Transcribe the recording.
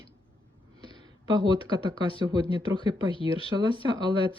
Погодка така сьогодні трохи погіршилася, але